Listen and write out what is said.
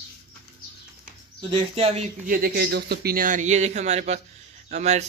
तो देखते हैं अभी, ये देखे दोस्तों पीने आ रही है। ये देखे हमारे पास हमारे।